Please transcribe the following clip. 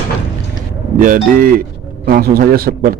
Jadi langsung saja seperti